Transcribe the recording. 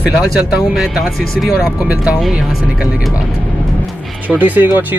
फिलहाल चलता हूँ मैं ताज सीसरी और आपको मिलता हूँ यहाँ से निकलने के बाद। छोटी सी एक और चीज़।